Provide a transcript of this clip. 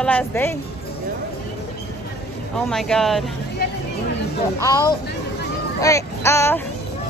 Last day. Oh my God. We're out. All right.